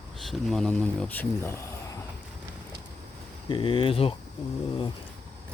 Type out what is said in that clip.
쓸만한 놈이 없습니다. 계속.